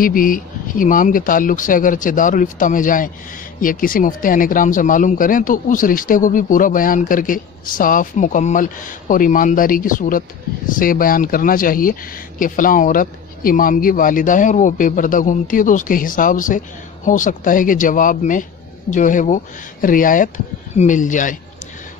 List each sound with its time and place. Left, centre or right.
0.0 s speech: left